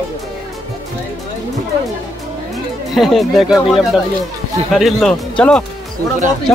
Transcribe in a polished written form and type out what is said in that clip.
देखो BMW खरीद लो, चलो।